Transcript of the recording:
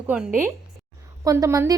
కొంతమంది.